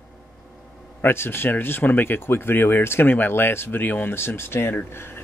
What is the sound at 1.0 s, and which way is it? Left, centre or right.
Speech, left.